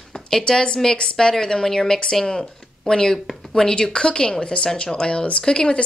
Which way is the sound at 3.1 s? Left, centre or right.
Centre.